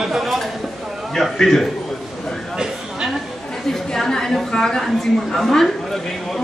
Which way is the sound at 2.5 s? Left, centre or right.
Centre.